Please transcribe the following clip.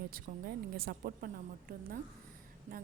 வச்சுக்கோங்க. நீங்கள் சப்போர்ட் பண்ணால் மட்டும்தான் நாங்கள்.